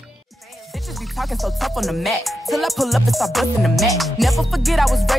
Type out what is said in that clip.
Bitches be talking so tough on the mat. Till I pull up and start busting the mat. Never forget I was raised.